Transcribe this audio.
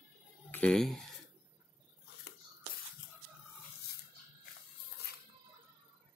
Oke.